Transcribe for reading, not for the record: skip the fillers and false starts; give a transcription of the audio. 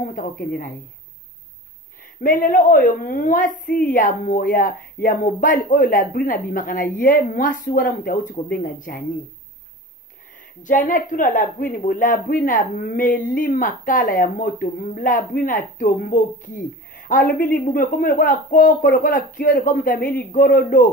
Moto akokende na ye. Mais lelo oyo mwasi ya mobali oyo Labrine abimaka na ye, mwasi wana moto auti kobenga Jani. Jani atuna Labrine bo, Labrine ameli makala ya moto, Labrine atomboki, alobi libumu ekomi lokola koko, lokola kio, lokola moto ameli ligorodo.